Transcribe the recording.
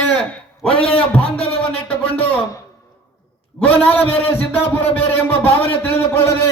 ಒಳ್ಳೆಯ ಬಾಂಧವ್ಯವನ್ನು ಇಟ್ಟುಕೊಂಡು ಗೋನಾಲ ಬೇರೆ ಸಿದ್ದಾಪುರ ಬೇರೆ ಎಂಬ ಭಾವನೆ ತಿಳಿದುಕೊಳ್ಳದೆ.